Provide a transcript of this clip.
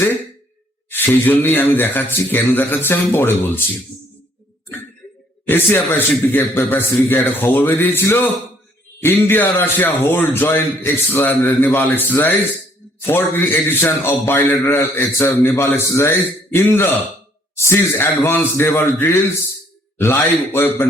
সেই জন্যই আমি দেখাচ্ছি। কেন দেখাচ্ছি আমি পরে বলছি। এশিয়া প্যাসিফিকে একটা খবর বেরিয়েছিল, India Russia hold joint naval exercise, 14 edition of bilateral naval exercise Indra sees advance naval drills, live weapon.